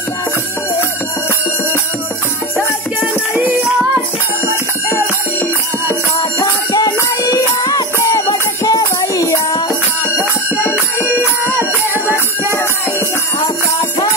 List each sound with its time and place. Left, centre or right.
6.1 s music: left
11.4 s music: right